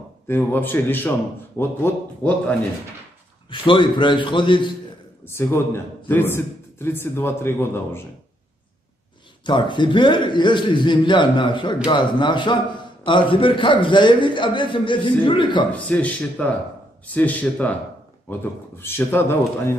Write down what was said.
Ты вообще лишен. Вот они. Что и происходит сегодня. 30, 32-3 года уже. Так, теперь, если земля наша, газ наша, а теперь как заявить об этом этим жуликам? Все счета, вот счета, да, вот они.